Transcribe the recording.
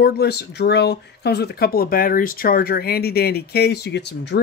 Cordless drill, comes with a couple of batteries, charger, handy dandy case. You get some drill.